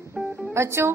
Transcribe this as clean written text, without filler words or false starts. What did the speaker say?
बच्चों।